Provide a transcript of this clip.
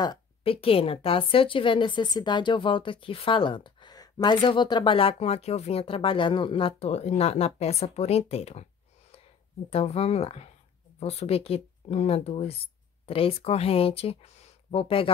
Pequena, tá? Se eu tiver necessidade, eu volto aqui falando. Mas eu vou trabalhar com a que eu vinha trabalhando na peça por inteiro. Então, vamos lá. Vou subir aqui uma, duas, três correntes. Vou pegar.